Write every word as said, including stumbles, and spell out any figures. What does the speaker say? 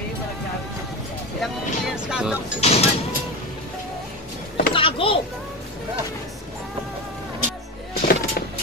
Ilang years ka, Gago!